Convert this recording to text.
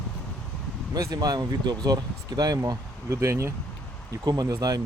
Ми знімаємо відеообзор, скидаємо людині, яку ми не знаємо.